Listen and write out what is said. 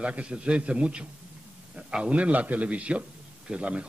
Que se dice mucho, aún en la televisión, que es la mejor.